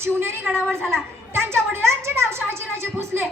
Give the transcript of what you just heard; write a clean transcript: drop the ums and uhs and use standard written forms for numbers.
शिवनेरी गडावर झाला. त्यांच्या वडिलांचे नाव शहाजीराजे भोसले.